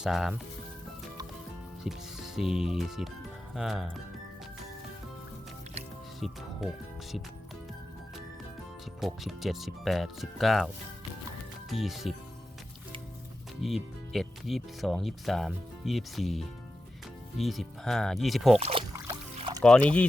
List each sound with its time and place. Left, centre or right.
0.0 s speech: centre
1.8 s speech: centre
6.1 s speech: centre
9.0 s speech: centre
11.7 s speech: centre
13.6 s speech: centre
18.6 s a sound: centre
19.4 s music: centre
19.6 s speech: centre